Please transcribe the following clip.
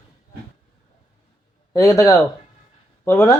এদিকে তাকাও, পড়বো না?